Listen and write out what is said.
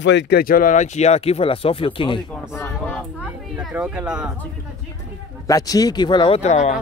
Fue el que echó la lanchillada aquí, fue la Sofía, ¿o quién es? Y la creo que la Chiqui. La Chiqui fue la otra, va.